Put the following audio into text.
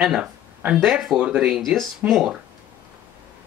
enough, and therefore the range is more.